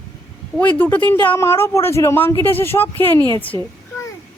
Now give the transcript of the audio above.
ওই দুটো তিনটে আম আরও পড়েছিল, মাংকিটা এসে সব খেয়ে নিয়েছে।